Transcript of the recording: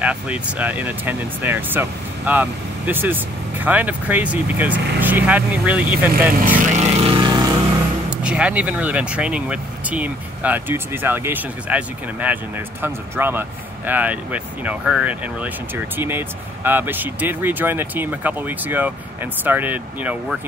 Athletes in attendance there. So this is kind of crazy because she hadn't really even been training. She hadn't even really been training with the team due to these allegations, because as you can imagine, there's tons of drama with her in relation to her teammates. But she did rejoin the team a couple weeks ago and started working.